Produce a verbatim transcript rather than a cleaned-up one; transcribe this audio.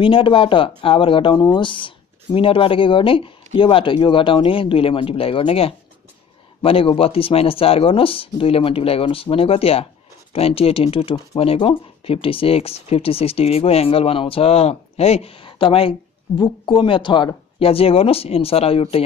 मिनटबाट our घटाउनुहोस्, मिनटबाट के गर्ने, योबाट यो घटाउने, दुईले मल्टिप्लाई गर्ने क्या, भनेको बत्तिस माइनस चार गर्नुहोस्, दुईले मल्टिप्लाई गर्नुहोस्, भनेको कति आयो twenty at into two भनेको fifty six, fifty six डिग्रीको angle बनाउँछ है। तपाईँ बुकको मेथड या जे गर्नुहोस् एन्सर एउटै।